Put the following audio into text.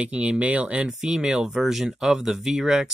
Making a male and female version of the V-Rex.